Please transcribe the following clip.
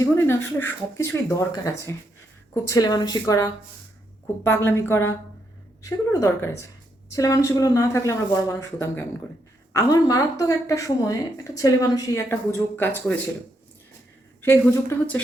জীবনে না আসলে সব কিছুই দরকার আছে। খুব ছেলে মানুষই করা, খুব পাগলামি করা, সেগুলোরও দরকার আছে। ছেলে মানুষগুলো না থাকলে আমরা বড় মানুষ হতাম কেমন করে? আমার মারাত্মক একটা সময়ে একটা ছেলে মানুষই একটা হুজুগ কাজ করেছিল। সেই হুজুগটা হচ্ছে।